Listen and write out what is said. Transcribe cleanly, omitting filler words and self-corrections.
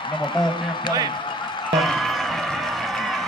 Number 4, Cam Kelly.